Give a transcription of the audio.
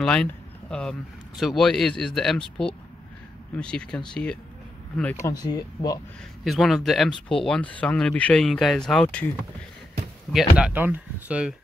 Online. So what it is is the MSport. Let me see if you can see it. No, you can't see it, but it's one of the MSport ones. So I'm going to be showing you guys how to get that done. So.